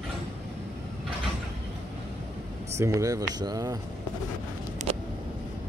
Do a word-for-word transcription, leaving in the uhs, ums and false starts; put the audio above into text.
שימו לב, השעה.